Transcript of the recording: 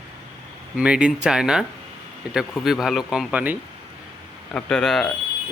Made in China. এটা খুবই ভালো কোম্পানি। আপনারা।